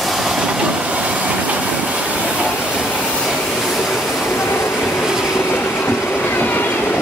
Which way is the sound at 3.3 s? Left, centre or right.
Centre.